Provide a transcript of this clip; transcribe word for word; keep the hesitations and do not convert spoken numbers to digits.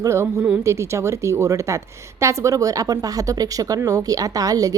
म्हणून ते तिच्यावरती ओरडतात. त्याचबरोबर आपण पाहतो प्रेक्षकांनो की आता लगेच.